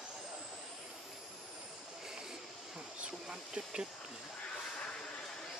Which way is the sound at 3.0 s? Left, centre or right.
Right.